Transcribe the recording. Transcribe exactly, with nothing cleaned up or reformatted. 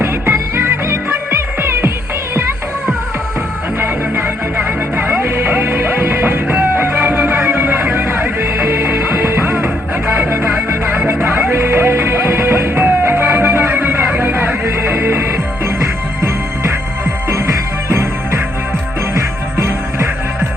തല്ലാതെ കൊണ്ടെന്നെ വീട്ടിലാക്കൂ.